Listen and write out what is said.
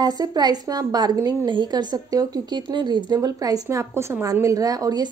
ऐसे प्राइस में आप बार्गेनिंग नहीं कर सकते हो क्योंकि इतने रीजनेबल प्राइस में आपको सामान मिल रहा है और ये।